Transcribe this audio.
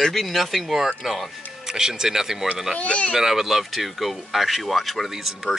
There'd be nothing more, no, I shouldn't say nothing more than I would love to go actually watch one of these in person.